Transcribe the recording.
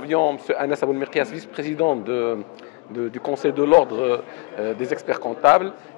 Avions M. Anas Aboul-Miqyas, vice-président du Conseil de l'ordre des experts comptables.